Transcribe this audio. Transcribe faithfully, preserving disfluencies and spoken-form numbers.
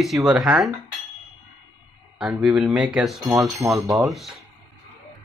Your hand and we will make a small small balls.